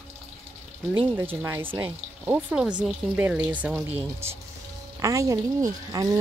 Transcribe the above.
Linda demais, né? Ô florzinha que embeleza o ambiente. Ai, ali a minha.